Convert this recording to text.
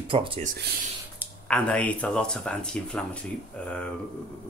Properties. And I eat a lot of anti-inflammatory.